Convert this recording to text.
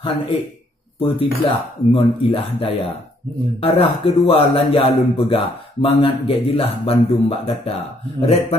Han ék peutiblah ngon ilah daya. Arah keudua lanja lôn peugah, mangat gét jeulaih bandum bak gata. Rot.